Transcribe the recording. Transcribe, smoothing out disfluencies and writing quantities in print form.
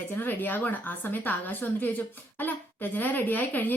രചന റെഡിയാകുവാണ്. ആ സമയത്ത് ആകാശം വന്നിട്ട് ചോദിച്ചു, അല്ല രചന റെഡിയായി കഴിഞ്ഞ.